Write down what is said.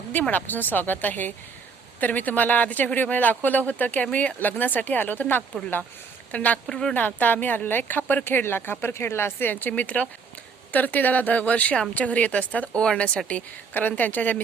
अगदी मनापासून स्वागत आहे. तर मी तुम्हाला आधीच्या व्हिडिओमध्ये दाखवलं होतं की आम्ही लग्नासाठी आलो होतो नागपूरला. तर नागपूरवरून आता आम्ही आलेलो आहे खापरखेडला. खापरखेडला असे यांचे मित्र, तर ते दादा दरवर्षी आमच्या घरी येत असतात ओवाळण्यासाठी, कारण त्यांच्या ज्या